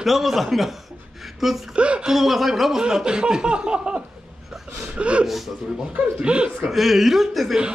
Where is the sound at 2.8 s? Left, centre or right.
Centre.